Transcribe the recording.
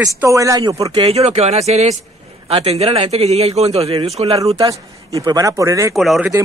Es todo el año, porque ellos lo que van a hacer es atender a la gente que llegue ahí con los servicios con las rutas y pues van a poner ese colador que tienen.